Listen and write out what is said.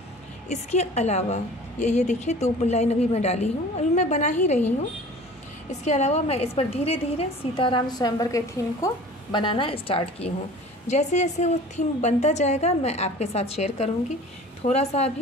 इसके अलावा ये देखिए दो लाइन अभी मैं डाली हूँ, अभी मैं बना ही रही हूँ। इसके अलावा मैं इस पर धीरे धीरे सीताराम स्वयंवर के थीम को बनाना स्टार्ट की हूँ। जैसे जैसे वो थीम बनता जाएगा मैं आपके साथ शेयर करूँगी। थोड़ा सा अभी।